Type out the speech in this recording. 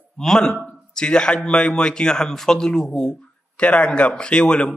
Man Sidi Haj Maalik mooy ki nga xam ne fadluhu, teraangam, xéewalam.